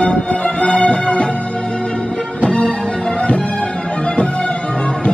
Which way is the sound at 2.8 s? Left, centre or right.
Left.